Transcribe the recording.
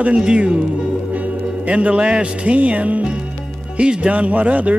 View. In the last 10, he's done what others.